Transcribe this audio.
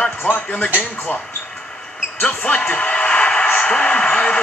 Clock and the game clock. Deflected. Stolen by the